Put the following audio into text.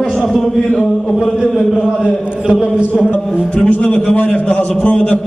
Автомобіль оперативної бригади Тернопільського при можливих аваріях на газопроводах.